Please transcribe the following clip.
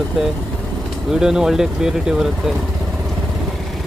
ಬರುತ್ತೆ, ವೀಡಿಯೋನು ಒಳ್ಳೆ ಕ್ಲಿಯರಿಟಿ ಬರುತ್ತೆ.